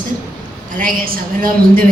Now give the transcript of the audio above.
అలాగే సభలో ముందు.